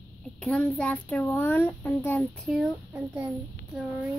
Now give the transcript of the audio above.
It comes after one, and then two, and then three.